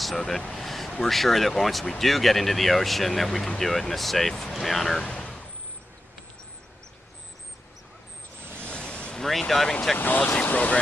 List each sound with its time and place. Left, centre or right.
0.5 s a sound: centre
1.0 s speech: centre
5.1 s a sound: left
8.5 s vehicle: left
9.2 s speech: centre
9.9 s speech: left